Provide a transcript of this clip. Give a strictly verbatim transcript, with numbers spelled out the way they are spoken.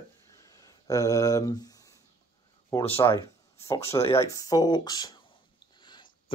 Um, what to say? Fox thirty-eight forks.